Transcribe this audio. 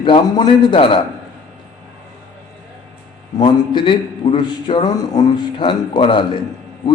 ব্রাহ্মণের দ্বারা মন্ত্রের পুরশ্চরণ অনুষ্ঠান করালেন।